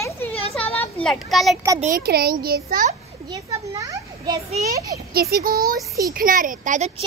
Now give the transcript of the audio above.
जो सब आप लटका लटका देख रहे हैं, ये सब ना जैसे किसी को सीखना रहता है तो।